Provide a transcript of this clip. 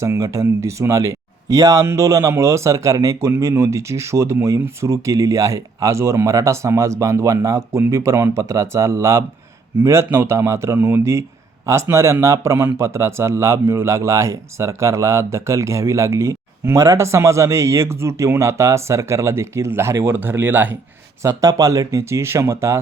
संघटन दिसून आले. या आंदोलनामुळं सरकारने कुणबी नोंदीची शोध मोहीम सुरू केलेली आहे. आजवर मराठा समाज बांधवांना कुणबी प्रमाणपत्राचा लाभ मिळत नव्हता, मात्र नोंदी असणाऱ्यांना प्रमाणपत्राचा लाभ मिळू लागला आहे. सरकारला दखल घ्यावी लागली. मराठा समाजाने एकजूट येऊन आता सरकारला देखील धारेवर धरलेलं आहे. सत्ता पालटण्याची क्षमता.